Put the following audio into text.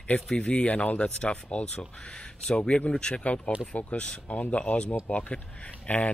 FPV and all that stuff also. So we are going to check out autofocus on the Osmo Pocket, and